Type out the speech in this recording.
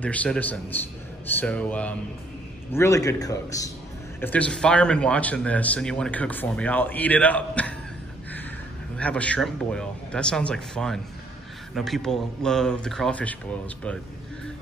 Their citizens. So really good cooks. If there's a fireman watching this and you want to cook for me, I'll eat it up. Have a shrimp boil. That sounds like fun. I know people love the crawfish boils, but